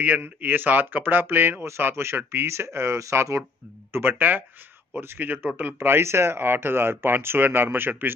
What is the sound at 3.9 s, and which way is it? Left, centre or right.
Speech, right.